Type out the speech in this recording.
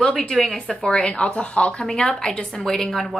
We'll be doing a Sephora and Ulta haul coming up. I just am waiting on one